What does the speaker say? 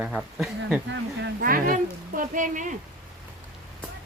นะครับ มาเปิดเพลงแน่